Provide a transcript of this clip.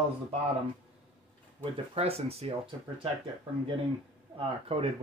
As the bottom with the Press'n Seal to protect it from getting coated.